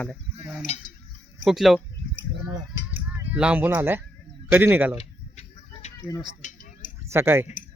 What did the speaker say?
आलाय? कुठलं हो? लांबून आलाय. कधी निघाला हो? 3 वाजता. सकाळी.